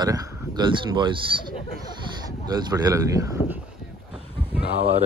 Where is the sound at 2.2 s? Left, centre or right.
Centre.